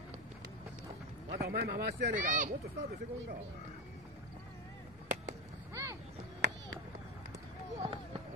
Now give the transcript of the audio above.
またお前回してやねえか。もっとスタートしてこんか。